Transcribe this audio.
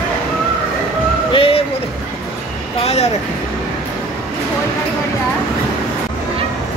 ए वो कहाँ जा रहे हैं?